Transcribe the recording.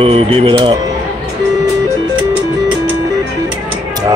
Give it up.